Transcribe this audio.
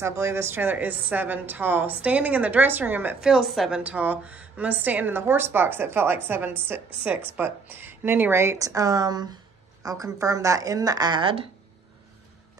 I believe this trailer is 7 tall. Standing in the dressing room, it feels 7 tall. I'm gonna stand in the horse box, it felt like 7'6", but at any rate, I'll confirm that in the ad.